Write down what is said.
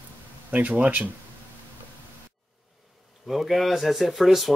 Thanks for watching. Well guys, that's it for this one.